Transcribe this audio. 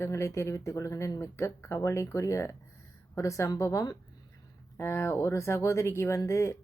தெரிவித்துக் கொள்கின்றேன். மிக்க கவலைக்குரிய ஒரு சம்பவம். ஒரு சகோதரிக்கு வந்து